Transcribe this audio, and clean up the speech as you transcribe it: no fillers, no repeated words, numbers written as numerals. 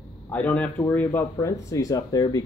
I don't have to worry about parentheses up there.